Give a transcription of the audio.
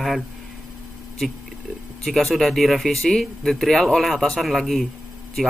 Jika sudah direvisi, ditrial oleh atasan lagi. Jika